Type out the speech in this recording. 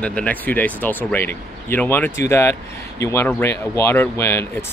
Then the next few days it's also raining. You don't want to do that. You want to water it when it's